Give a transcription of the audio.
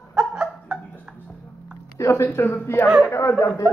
Te has hecho, Lucía, ¿qué acabas de hacer?